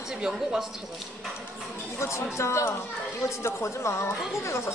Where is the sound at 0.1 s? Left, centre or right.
Centre.